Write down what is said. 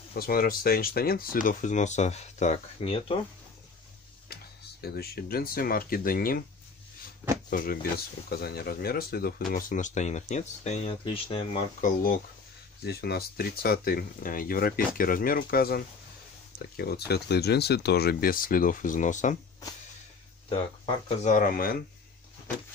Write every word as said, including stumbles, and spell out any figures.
Посмотрим состояние штанин. Следов износа так нету. Следующие джинсы марки Denim. Тоже без указания размера. Следов износа на штанинах нет. Состояние отличное. Марка Лок. Здесь у нас тридцатый европейский размер указан. Такие вот светлые джинсы, тоже без следов износа. Так, марка Zara Man.